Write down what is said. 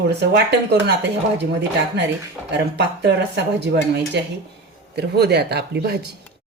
थोडंसं वाटण करून आता ह्या भाजीमध्ये टाकणार आहे, कारण पातळ रस्सा भाजी बनवायची आहे. तर हो द्या आता आपली भाजी.